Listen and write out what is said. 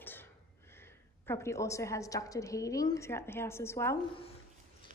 Property also has ducted heating throughout the house as well.